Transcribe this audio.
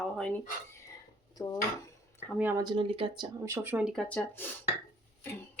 হয়নি। তো আমি আমার জন্য লিকার চা, আমি সবসময় লিকার চা।